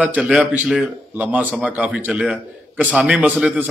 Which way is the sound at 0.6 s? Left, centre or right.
Centre.